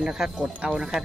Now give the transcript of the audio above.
นะคะ กดเอานะคะ